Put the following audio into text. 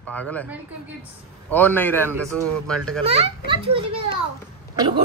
पागल है। और नहीं रहने दे तू, मेल्ट करके। रुको।